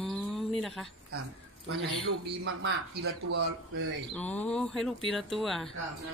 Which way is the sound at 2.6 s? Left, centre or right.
Right.